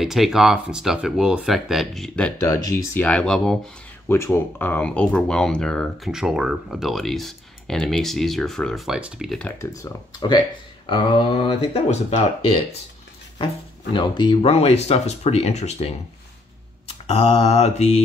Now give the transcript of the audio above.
They take off and stuff, it will affect that GCI level, which will overwhelm their controller abilities, and it makes it easier for their flights to be detected. So, okay, I think that was about it. You know, the runway stuff is pretty interesting. The